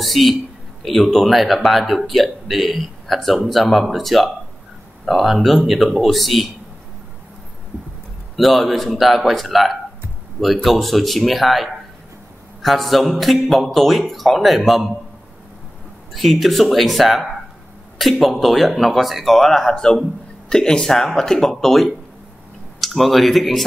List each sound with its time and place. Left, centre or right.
0.0 s speech: centre
8.4 s speech: centre
16.1 s speech: centre